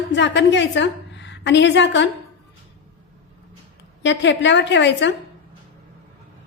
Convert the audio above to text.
झाकण घ्यायचं आणि हे झाकण या थेपल्यावर ठेवायचं.